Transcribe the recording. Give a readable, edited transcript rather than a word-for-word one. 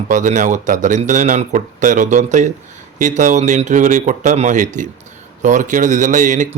ಸಂಪಾದನೆ ಆಗುತ್ತೆ, ಅದರಿಂದಲೇ ನಾನು ಕೊಡ್ತಾ ಇರೋದು ಅಂತ ಈತ ಒಂದು ಇಂಟರ್ವ್ಯೂರಿಗೆ ಕೊಟ್ಟ ಮಾಹಿತಿ. ಸೊ ಅವ್ರು ಕೇಳಿದ ಇದೆಲ್ಲ ಏನಕ್ಕೆ.